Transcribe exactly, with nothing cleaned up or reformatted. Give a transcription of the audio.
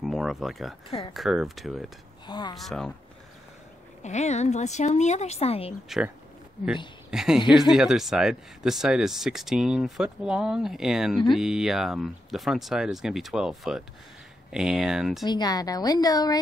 More of like a curve, curve to it. Yeah. So. And let's show them the other side. Sure. Here, here's the other side. This side is sixteen foot long, and mm-hmm. the um, the front side is gonna be twelve foot. And we got a window right